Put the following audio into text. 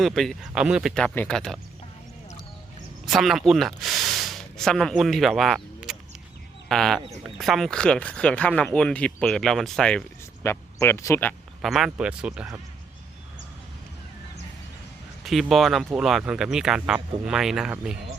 เอามือไปจับเนี่ยก็จะ ซ้ำน้ำอุ่นอะ ซ้ำน้ำอุ่นที่แบบว่า ซ้ำเครื่องทำน้ำอุ่นที่เปิดแล้วมันใส่แบบเปิดสุดอะประมาณเปิดสุดอะครับ ที่บ่อน้ำพุร้อนเพิ่นก็มีการปรับปรุงใหม่นะครับนี่